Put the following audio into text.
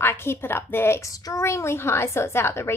I keep it up there extremely high so it's out the reach.